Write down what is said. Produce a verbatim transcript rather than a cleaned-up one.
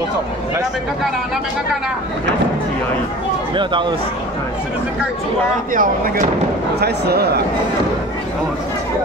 重？那边看看啊，那边看看啊。我才十几而已，没有到二十。对，是不是盖住啊？掉那个，我才十二啊。哦。